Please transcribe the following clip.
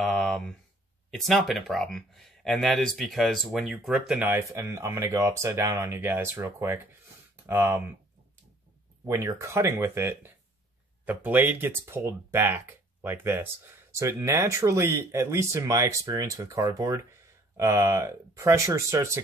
It's not been a problem. And that is because when you grip the knife, and I'm going to go upside down on you guys real quick, when you're cutting with it, the blade gets pulled back like this. So it naturally, at least in my experience with cardboard, pressure starts to